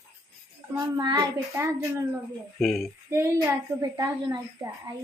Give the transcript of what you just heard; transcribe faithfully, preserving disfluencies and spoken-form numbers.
আমার মা বেটা জনের লগে। হুম। দেইলে এক বেটা জন আইতা।